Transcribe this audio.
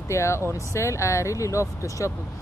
They are on sale. I really love to shop.